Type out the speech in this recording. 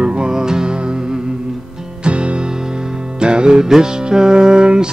One. Now the distance.